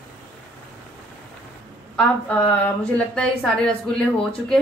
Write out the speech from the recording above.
अब मुझे लगता है ये सारे रसगुल्ले हो चुके।